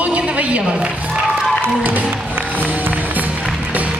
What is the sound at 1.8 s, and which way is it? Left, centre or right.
Music, right.